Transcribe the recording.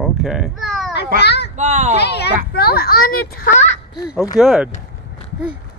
Okay. I found. Ball. Hey, I throw it on the top. Oh, good.